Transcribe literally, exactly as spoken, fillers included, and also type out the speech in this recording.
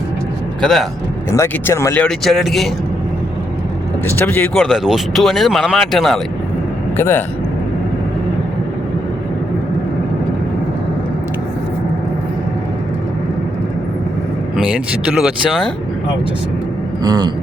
కదా. ఇందాక ఇచ్చాను, మళ్ళీ ఎవడు ఇచ్చాడు అడిగి? డిస్టర్బ్ చేయకూడదు. అది వస్తువు అనేది మన మాట వినాలి కదా. ఏంటి చిత్తూరులోకి వచ్చావా? వచ్చేసాను. ఉమ్.